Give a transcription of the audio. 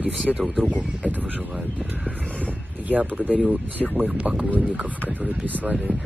И все друг другу этого желают. Я благодарю всех моих поклонников, которые прислали.